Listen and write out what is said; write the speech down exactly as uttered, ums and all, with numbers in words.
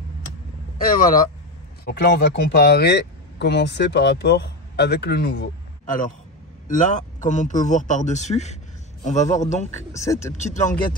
Et voilà. Donc là, on va comparer comment c'est par rapport avec le nouveau. Alors là, comme on peut voir par-dessus, on va voir donc cette petite languette.